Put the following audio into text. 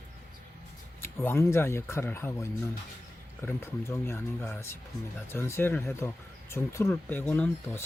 왕자 역할을 하고 있는 그런 품종이 아닌가 싶습니다. 전세를 해도 중투를 빼고는 또